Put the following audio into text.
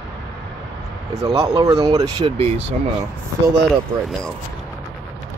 Is a lot lower than what it should be, so I'm gonna fill that up right now.